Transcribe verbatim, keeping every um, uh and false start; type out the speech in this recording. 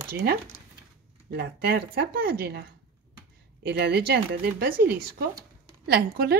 La terza pagina e la leggenda del basilisco la incollerò.